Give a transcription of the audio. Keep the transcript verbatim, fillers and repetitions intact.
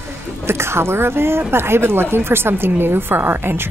The color of it, but I've been looking for something new for our entry.